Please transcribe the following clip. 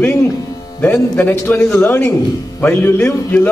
Living, then the next one is learning. While you live, you learn.